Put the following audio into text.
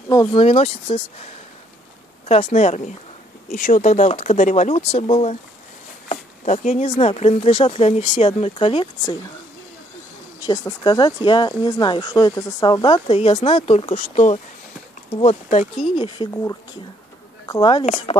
Ну, знаменосец из Красной Армии. Еще тогда, вот, когда революция была. Так, я не знаю, принадлежат ли они все одной коллекции. Честно сказать, я не знаю, что это за солдаты. Я знаю только, что вот такие фигурки клались в